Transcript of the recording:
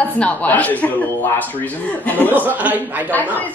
That's not why. That is the last reason on the list. I don't know.